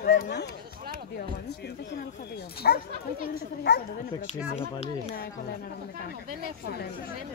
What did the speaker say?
Ένα, δύο αγώνες και μετά έχει ένα Α2. Το Α2 είναι καθαρά για πόντο, δεν είναι πρόκληση. Παίξει σήμερα πάλι. Ναι, έχω ένα μετά. Δεν έχω.